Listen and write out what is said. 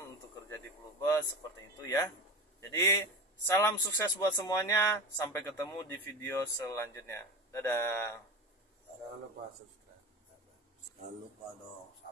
Untuk kerja di Bluebird seperti itu ya. Jadi salam sukses buat semuanya. Sampai ketemu di video selanjutnya. Dadah. Jangan lupa subscribe. Jangan lupa dong.